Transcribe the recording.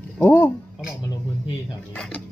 โอ้ เขาบอกมาลงพื้นที่แถวนี้